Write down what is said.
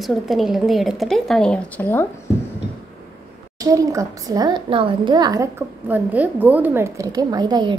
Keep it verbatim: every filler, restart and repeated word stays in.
சுடு தண்ணியிலேருந்து எடுத்துகிட்டு தனியாக வச்சிடலாம். மெஷரிங் கப்ஸில் நான் வந்து அரை கப் வந்து கோதுமை எடுத்திருக்கேன், மைதா.